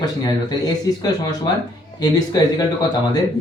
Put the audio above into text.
পাশে নিয়ে আসবো। তাহলে এসি স্কোয়ার সমান সমান AB square is equal to কত আমাদের?